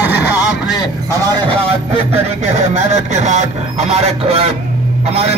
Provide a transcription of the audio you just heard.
साहब ने हमारे साथ किस तरीके से मेहनत के साथ हमारे।